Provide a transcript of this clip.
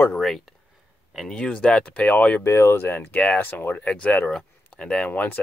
rate and use that to pay all your bills and gas and what, etc. And then once